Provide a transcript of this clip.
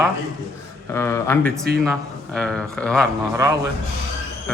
Амбіційна, гарно грали.